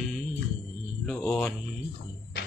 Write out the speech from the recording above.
ล้น